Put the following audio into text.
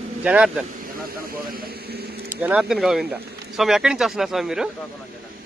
జనార్దన్. జనార్దన్ గోవింద. జనార్దన్ గోవింద. స్వామి ఎక్కడి నుంచి వస్తున్నారు స్వామి మీరు? శ్రీకాకుళం జిల్లా.